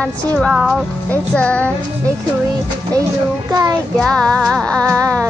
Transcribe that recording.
ที่เราได้เจอได้คุยได้อยู่ใกล้กัน